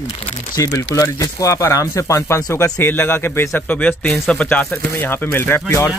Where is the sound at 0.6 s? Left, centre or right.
Left.